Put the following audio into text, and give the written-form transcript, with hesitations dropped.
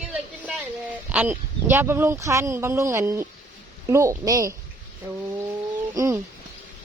กินได้เลย อันยาบำรุงครรภ์ บำรุงอันลูกเด้ โอ้